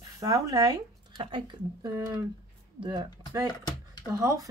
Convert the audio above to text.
Vouwlijn ga ik de halve